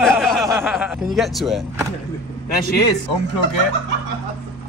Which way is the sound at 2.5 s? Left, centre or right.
Left.